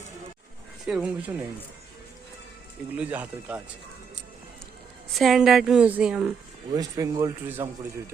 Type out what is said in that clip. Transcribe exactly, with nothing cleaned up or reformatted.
সেরকম কিছু নেই, এগুলোই যে হাতের কাজ। Sand art museum. West Bengal tourism করেছে এটা।